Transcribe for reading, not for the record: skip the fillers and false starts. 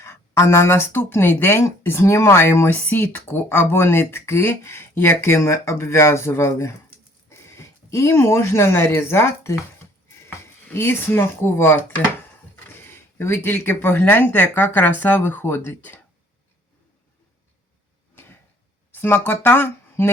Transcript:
А на наступний день знімаємо сітку або нитки, якими обв'язували. І можна нарізати і смакувати. Ви тільки погляньте, яка краса виходить. Смакота.